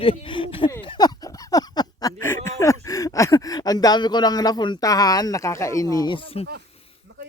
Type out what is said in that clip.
Ang dami ko nang napuntahan, nakakainis.